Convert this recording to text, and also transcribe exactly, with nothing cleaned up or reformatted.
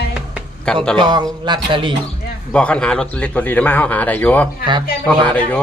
กันตลอด จองลอตเตอรี่ บอกคันหารถเล็กตัวนี้ได้มาเฮาหาได้อยู่ ครับ เฮาหาได้อยู่